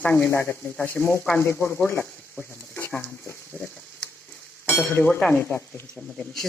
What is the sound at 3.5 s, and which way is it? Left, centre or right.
Sizzle, centre.